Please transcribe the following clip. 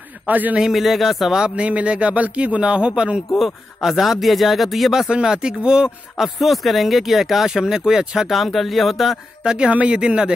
अज्र नहीं मिलेगा, सवाब नहीं मिलेगा, बल्कि गुनाहों पर उनको अज़ाब दिया जाएगा। तो ये बात समझ में आती कि वो अफसोस करेंगे कि काश हमने कोई अच्छा काम कर लिया होता ताकि हमें ये दिन ना।